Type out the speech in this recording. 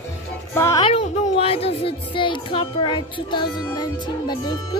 But I don't know why does it say copyright 2019 by Dave.